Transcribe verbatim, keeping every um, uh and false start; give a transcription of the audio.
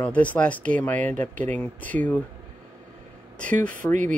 This last game I ended up getting two, two freebies.